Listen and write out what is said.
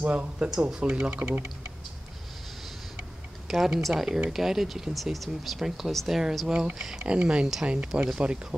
Well, that's all fully lockable. Gardens are irrigated, you can see some sprinklers there as well, and maintained by the Bodycorp.